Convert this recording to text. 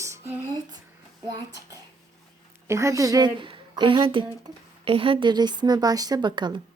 Evet. Birazcık. E hadi Hadi resme başla bakalım.